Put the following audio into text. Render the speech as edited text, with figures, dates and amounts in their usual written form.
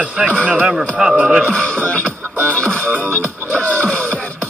6 November Papa Whiskey.